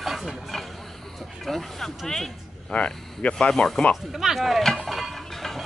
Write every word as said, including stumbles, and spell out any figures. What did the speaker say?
All right, we got five more. Come on. Come on.